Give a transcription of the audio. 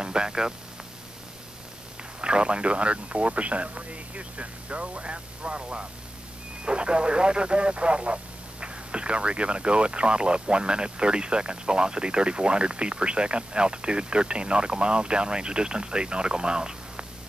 Back up. Throttling to 104%. Houston, go and throttle up. Discovery, roger, go, throttle up. Discovery given a go at throttle up, 1 minute 30 seconds, velocity 3,400 feet per second, altitude 13 nautical miles, downrange distance 8 nautical miles.